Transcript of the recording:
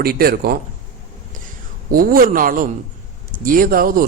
ஓடிட்டே இருக்கும். ஒவ்வொரு நாளும் ஏதாவது ஒரு